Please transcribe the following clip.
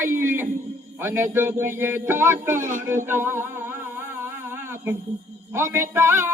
અને જપીએ ઠાકર જાપ. અમે.